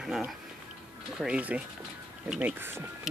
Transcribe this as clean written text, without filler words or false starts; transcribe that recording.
Know, crazy. It makes